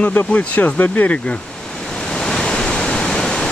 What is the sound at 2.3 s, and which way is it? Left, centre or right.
Waterfall, centre.